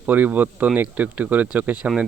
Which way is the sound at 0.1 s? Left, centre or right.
Right.